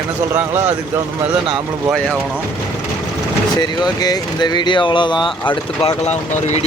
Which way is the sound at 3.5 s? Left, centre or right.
Left.